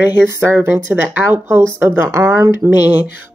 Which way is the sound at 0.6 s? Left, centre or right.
Right.